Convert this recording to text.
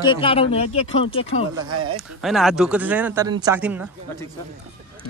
के काटौँ के खाउँ के खाउँ? होइन, हात धोएको त छैन, तर नि चाख्दिउँ न। ठिक छ।